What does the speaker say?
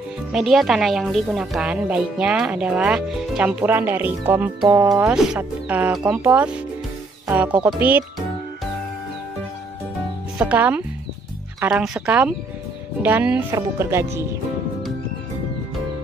Media tanah yang digunakan baiknya adalah campuran dari kompos, kokopit, sekam, arang sekam, dan serbuk gergaji.